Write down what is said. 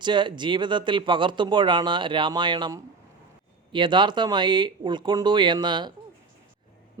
ജീവിതത്തിൽ പകർത്തുമ്പോഴാണ് രാമായണം യഥാർത്ഥമായി ഉൾക്കൊണ്ടു എന്ന്.